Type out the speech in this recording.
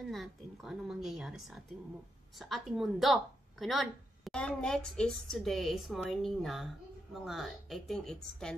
Natin kung anong mangyayari sa ating mundo. Ganon. And next is today is morning na. Mga, I think it's 10.